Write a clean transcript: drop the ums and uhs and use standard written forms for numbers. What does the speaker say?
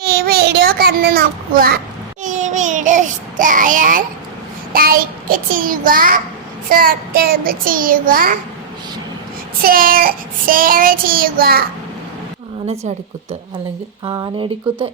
ഈ വീഡിയോ കണ്ടു നോക്കുക. ഈ വീഡിയോ ഇഷ്ടമായാൽ ലൈക്ക് ചെയ്യുക, സബ്സ്ക്രൈബ് ചെയ്യുക, ഷെയർ ചെയ്യുക. ആനചാടിക്കുത്ത് അല്ലെങ്കിൽ ആനയടിക്കുത്ത്.